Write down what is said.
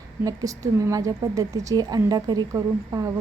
नक्कीच तुम्ही माझ्या पद्धतीची अंडा करी करून पाहावं.